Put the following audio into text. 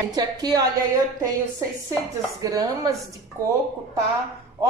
Gente, aqui, olha, eu tenho 600 gramas de coco, tá?